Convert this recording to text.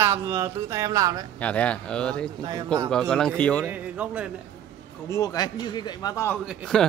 Làm tự tay em làm đấy. À thế à? Thế cũng có năng khiếu đấy. Gốc lên đấy. Cũng mua cái như cái gậy ba to.